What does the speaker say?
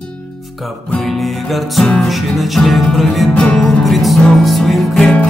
В кобыле горцующий ночлег проведу пред сном своим крепким.